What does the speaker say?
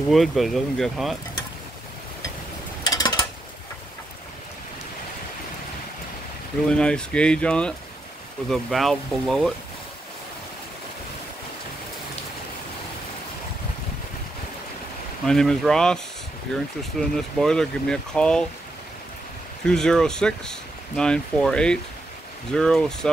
Wood, but it doesn't get hot. Really nice gauge on it with a valve below it. My name is Ross. If you're interested in this boiler, give me a call, 206-948-07.